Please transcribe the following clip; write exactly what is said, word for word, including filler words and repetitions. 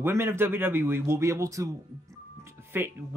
Women of W W E will be able to fit.